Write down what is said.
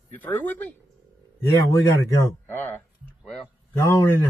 You through with me? Yeah, we gotta go. All right. Well. Go on in the